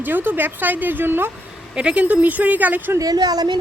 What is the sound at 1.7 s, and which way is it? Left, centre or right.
Speech, centre.